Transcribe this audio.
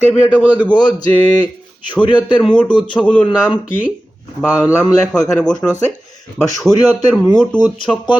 ভিডিওটা বলে দেবো যে শরীয়তের মোট উৎসগুলোর নাম কি বা নাম লেখো, এখানে প্রশ্ন আছে, বা শরীয়তের মোট উৎস।